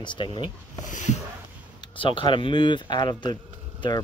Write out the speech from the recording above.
Sting me. So I'll kind of move out of their